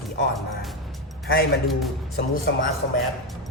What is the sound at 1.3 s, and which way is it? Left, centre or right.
Speech, left.